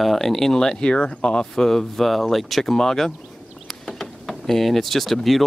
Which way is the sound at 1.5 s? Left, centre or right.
Centre.